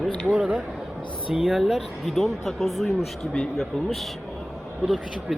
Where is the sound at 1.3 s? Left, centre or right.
Centre.